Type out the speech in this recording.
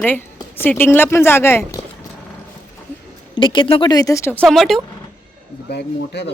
अरे, सिटिंगला पण जागा आहे. डिक्कीत नको ठेवू, इथेच ठेव, समोर ठेव. बॅग मोठा आहे.